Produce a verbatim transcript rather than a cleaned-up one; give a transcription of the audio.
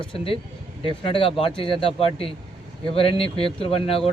వస్తుంది. డెఫినెట్గా భారతీయ జనతా పార్టీ ఎవరెన్ని కుయుక్తులు పడినా కూడా.